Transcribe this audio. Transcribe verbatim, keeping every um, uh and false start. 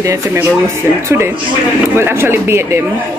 Then so I'm gonna roast them today. Well, actually bake them.